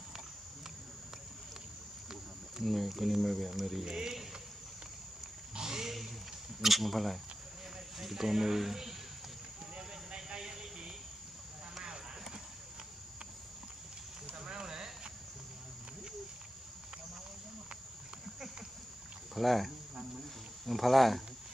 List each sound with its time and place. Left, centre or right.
2.6 s speech: centre
3.8 s speech: centre
5.5 s a sound: centre
6.6 s speech: centre
9.8 s vehicle: centre
14.4 s a sound: centre
19.3 s speech: centre